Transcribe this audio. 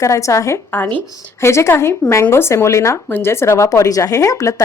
करायचं आहे आणि हे जे काही मँगो सेमोलिना म्हणजेच रवा पॉरीज आहे हे आपलं.